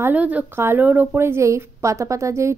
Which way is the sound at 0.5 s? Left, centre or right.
Right.